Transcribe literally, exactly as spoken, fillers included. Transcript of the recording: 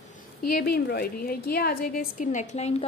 ये भी एम्ब्रॉयडरी है। ये आ जाएगा इसकी नेकलाइन का।